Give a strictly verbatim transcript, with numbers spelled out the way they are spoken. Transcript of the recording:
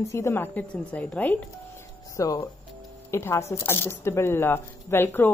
See the magnets inside, right? So it has this adjustable uh, Velcro.